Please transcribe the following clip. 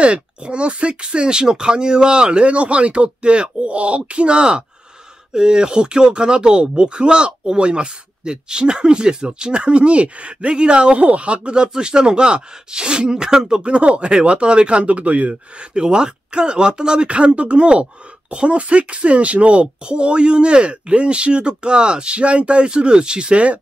この関選手の加入は、レノファにとって大きな、補強かなと僕は思います。で、ちなみにですよ。ちなみに、レギュラーを剥奪したのが、新監督の、渡辺監督という。で、渡辺監督も、この関選手のこういうね、練習とか試合に対する姿勢、